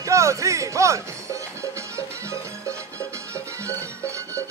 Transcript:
2, 3, 4.